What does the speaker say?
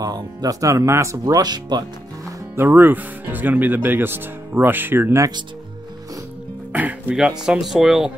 That's not a massive rush, but the roof is going to be the biggest rush here next. We got some soil.